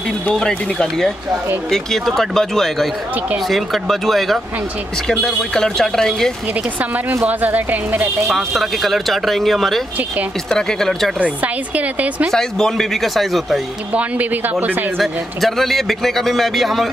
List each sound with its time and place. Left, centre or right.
0.3 s a man's voice: centre
7.2 s speech: right
8.3 s a man's voice: centre
11.1 s speech: centre
12.3 s a man's voice: centre
13.9 s speech: right
15.0 s a man's voice: centre